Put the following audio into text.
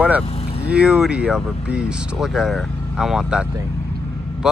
What a beauty of a beast. Look at her. I want that thing.